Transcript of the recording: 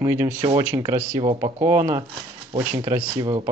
Мы видим, все очень красиво упаковано. Очень красивая.